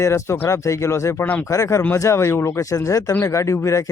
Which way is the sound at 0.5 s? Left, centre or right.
Left.